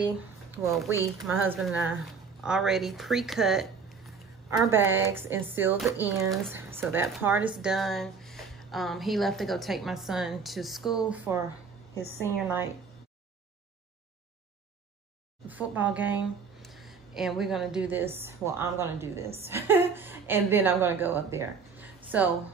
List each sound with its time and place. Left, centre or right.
0.7 s speech: centre
15.4 s a woman's voice: centre